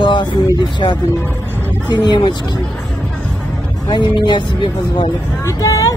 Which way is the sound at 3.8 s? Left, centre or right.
Left.